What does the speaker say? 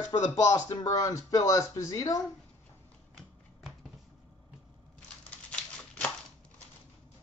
For the Boston Bruins, Phil Esposito.